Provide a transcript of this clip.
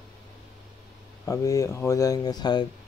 अभी हो जाएंगे शायद।